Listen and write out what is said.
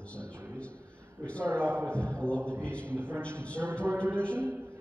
Centuries. We started off with a lovely piece from the French conservatory tradition.